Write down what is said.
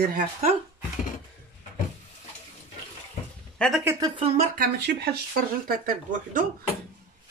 هكا. هذا كيطيب في المرقه، ماشي بحال الشفرجل تيطيب بوحدو.